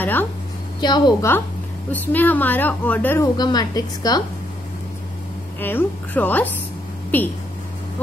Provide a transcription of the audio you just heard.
क्या होगा, उसमें हमारा ऑर्डर होगा मैट्रिक्स का m cross p।